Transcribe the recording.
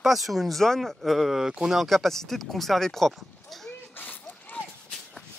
Pas sur une zone qu'on est en capacité de conserver propre.